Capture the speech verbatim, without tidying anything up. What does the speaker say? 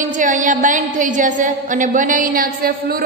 છે અહીંયા બાઇન્ડ થઈ જશે અને બનાવી નાખશે ફ્લુરો.